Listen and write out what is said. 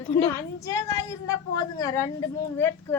அஞ்சே காய் இருந்தா போதுங்க, 2-3 பேர்த்துக்கு.